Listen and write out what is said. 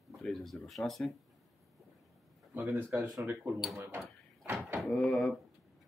30-06. Mă gândesc că are și un recul mult mai mare.